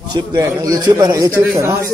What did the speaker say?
Chip गया क्या? ये चिप है ना, ये चिप्स है ना?